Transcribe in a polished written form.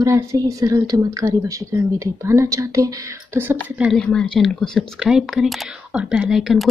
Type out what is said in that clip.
और ऐसे ही सरल चमत्कारी वशीकरण विधि पाना चाहते हैं तो सबसे पहले हमारे चैनल को सब्सक्राइब करें और बेल आइकन को।